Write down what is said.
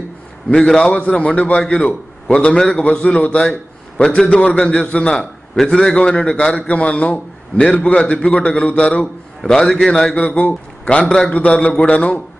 మీకు రావాల్సిన మొండి బాకీలు కొంతమేరకు వసూలు అవుతాయి. ప్రత్యర్థి వర్గం చేస్తున్న వ్యతిరేకమైన కార్యక్రమాలను నేర్పుగా తిప్పికొట్టగలుగుతారు. రాజకీయ నాయకులకు, కాంట్రాక్టుదారులకు కూడాను.